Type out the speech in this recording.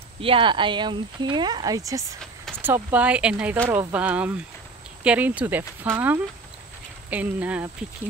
Yeah, I am here. I just stopped by and I thought of getting to the farm and picking.